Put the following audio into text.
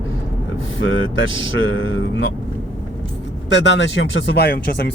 Też no, te dane się przesuwają czasami.